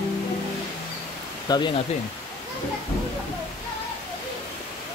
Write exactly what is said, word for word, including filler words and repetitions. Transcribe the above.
Está bien así.